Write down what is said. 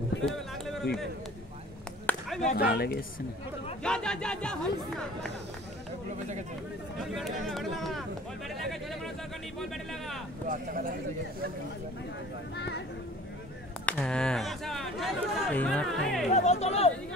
খুব লেগে এসছে না। হ্যাঁ, এই মাঠটা।